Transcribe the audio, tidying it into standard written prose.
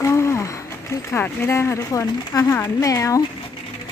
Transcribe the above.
ก็ ที่ขาดไม่ได้ค่ะทุกคนอาหารแมว